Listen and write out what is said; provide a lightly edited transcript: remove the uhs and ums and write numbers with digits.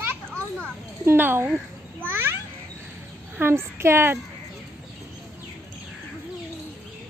No. Why? I'm scared.